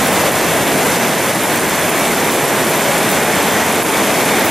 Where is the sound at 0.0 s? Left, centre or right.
Centre.